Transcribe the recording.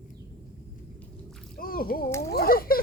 โอ้โห